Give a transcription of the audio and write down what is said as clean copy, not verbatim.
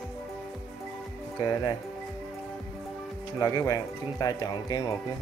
Ok, đây. Xin lỗi các bạn, chúng ta chọn cái một cái.